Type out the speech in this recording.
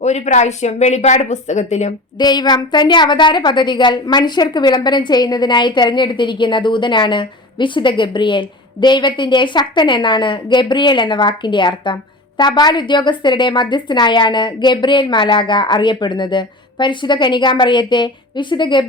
ഒരു പ്രാവശ്യം വെളിപാട് പുസ്തകത്തിലും. ദൈവം തന്റെ അവതാര പദ്ധതികൾ മനുഷ്യർക്ക് വിളംബരം ചെയ്യുന്നതിനായി തെരഞ്ഞെടുത്തിരിക്കുന്ന ദൂതനാണ് വിശുദ്ധ ഗബ്രിയേൽ. ദൈവത്തിന്റെ ശക്തൻ എന്നാണ് ഗബ്രിയേൽ എന്ന വാക്കിന്റെ അർത്ഥം. തപാൽ ഉദ്യോഗസ്ഥരുടെ മധ്യസ്ഥനായാണ് ഗബ്രിയേൽ മാലാഖ അറിയപ്പെടുന്നത്. പരിശുദ്ധ കന്യകാമറിയത്തെ വിശുദ്ധ.